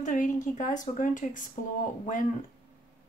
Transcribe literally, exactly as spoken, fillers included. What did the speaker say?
The reading here, guys, we're going to explore when